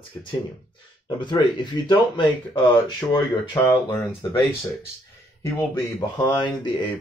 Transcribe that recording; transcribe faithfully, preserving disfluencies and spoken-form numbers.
Let's continue. Number three, if you don't make uh, sure your child learns the basics, he will be behind the eight.